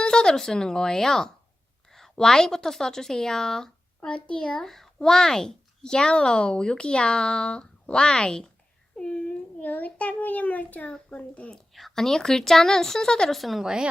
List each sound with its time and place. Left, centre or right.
0.0 s a woman's voice: centre
9.0 s a sound: centre
9.6 s a child's voice: left
11.5 s speech: centre
13.3 s speech: centre